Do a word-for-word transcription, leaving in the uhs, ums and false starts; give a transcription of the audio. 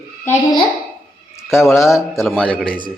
काय झालं? काय बाळा, त्याला माझ्याकडे यायचं.